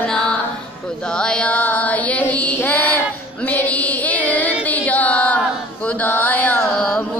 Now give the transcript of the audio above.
खुदाया यही है मेरी इल्तिजा, खुदाया।